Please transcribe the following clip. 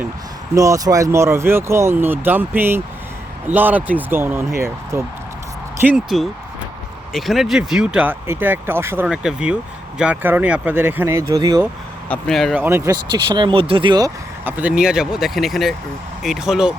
No authorized motor vehicle, no dumping, lot of things going on here. তো কিন্তু এখানের যে ভিউটা, এটা একটা অসাধারণ একটা ভিউ, যার কারণে আপনাদের এখানে যদিও আপনার অনেক রেস্ট্রিকশনের মধ্য দিয়েও আপনাদের নিয়ে যাব। দেখেন এখানে এটা হলো।